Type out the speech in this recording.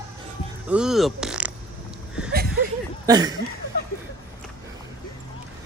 Ugh.